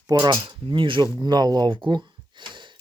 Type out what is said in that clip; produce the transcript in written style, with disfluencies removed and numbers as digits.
Пара ніжок на лавку.